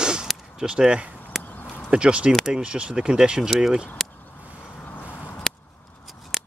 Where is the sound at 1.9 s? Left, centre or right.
Right.